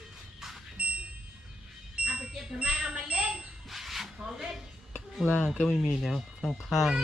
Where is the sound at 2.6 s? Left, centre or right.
Right.